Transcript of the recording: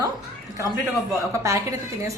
Complete ఒక packet అయితే తినేసాను.